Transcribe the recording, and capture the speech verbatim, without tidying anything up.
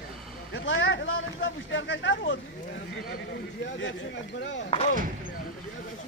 یتلا ہلال مشتر گژھِ نا روز۔